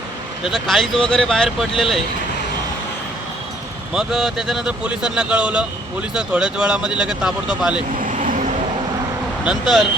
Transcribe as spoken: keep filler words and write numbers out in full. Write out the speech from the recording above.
त्याचं काळीज वगैरे बाहेर पडलेलं आहे. मग त्याच्यानंतर पोलिसांना कळवलं. पोलिस थोड्याच वेळामध्ये लगेच ताबडतोब आले. नंतर.